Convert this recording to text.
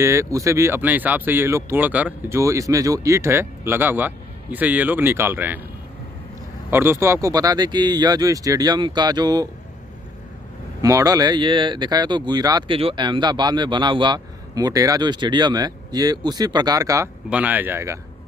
ये उसे भी अपने हिसाब से ये लोग तोड़कर जो इसमें जो ईंट है लगा हुआ इसे ये लोग निकाल रहे हैं। और दोस्तों आपको बता दें कि यह जो स्टेडियम का जो मॉडल है ये देखा जाए तो गुजरात के जो अहमदाबाद में बना हुआ मोटेरा जो स्टेडियम है ये उसी प्रकार का बनाया जाएगा।